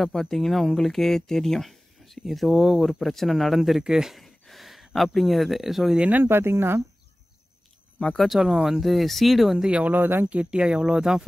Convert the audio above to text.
பார்த்தீங்கன்னா உங்களுக்கே தெரியும் ஏதோ ஒரு பிரச்சனை நடந்திருக்கு அப்படிங்கிறது. ஸோ இது என்னன்னு பார்த்தீங்கன்னா, மக்காச்சோளம் வந்து சீடு வந்து எவ்வளோ தான் கெட்டியாக எவ்வளோ தான்.